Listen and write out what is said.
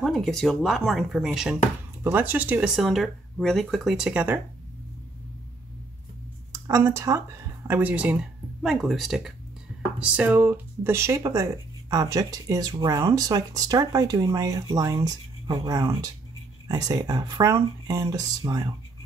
One, it gives you a lot more information, but let's just do a cylinder really quickly together. On the top, I was using my glue stick. So the shape of the object is round, so I can start by doing my lines around. I say a frown and a smile.